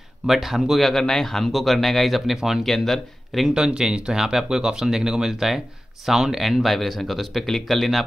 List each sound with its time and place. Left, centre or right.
0.3 s a man's voice: centre
2.6 s a man's voice: centre
3.5 s speech: centre
6.6 s a man's voice: centre